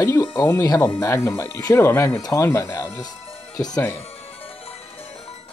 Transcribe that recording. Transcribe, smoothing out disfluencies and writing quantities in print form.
Do you only have a Magnemite? You should have a Magneton by now. Just saying.